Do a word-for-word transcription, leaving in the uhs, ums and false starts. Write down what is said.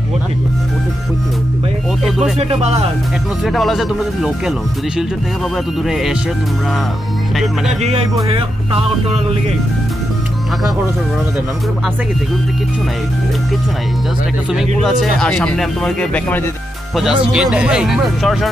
অত দূরে অ্যাটমসফিয়ারটা ভালো আছে। অ্যাটমসফিয়ারটা ভালো আছে। তোমরা যদি লোকাল হও, যদি শিলচর থেকে পাবো এত দূরে এসে তোমরা মানে টাকা খরচ করার কথা না। আমি আছে কি এগুলোতে কিচ্ছু নাই, কিচ্ছু নাই, জাস্ট একটা সুইমিং পুল আছে। আর সামনে আমি তোমাকে ব্যাক ক্যামেরা দিতে জাস্ট গেট, এই সর সর।